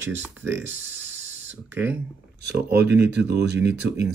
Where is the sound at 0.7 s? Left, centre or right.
Right.